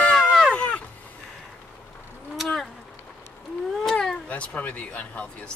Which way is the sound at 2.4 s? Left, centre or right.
Centre.